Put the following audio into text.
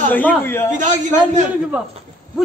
Bak, Bu ya. Bir daha güvenmem. Ben diyorum ki bak.